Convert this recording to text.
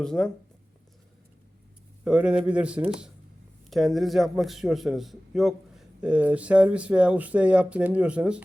Öğrenebilirsiniz. Kendiniz yapmak istiyorsanız. Yok servis veya ustaya yaptırayım diyorsanız.